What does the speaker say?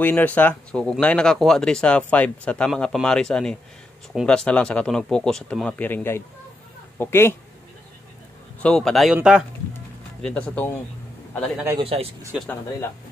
Winners ha. So kung naay nakakuha diri sa 5 sa tama nga pamaris ani. So congrats na lang sa katong nag-focus sa atong mga pairing guide. Okay? So padayon ta. Diri ta sa tong dali na kayo sa excuse lang, dali lang.